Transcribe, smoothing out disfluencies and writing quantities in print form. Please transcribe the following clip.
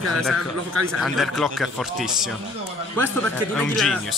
Lo focali sempre. Underclock è fortissimo. Questo perché È un genius.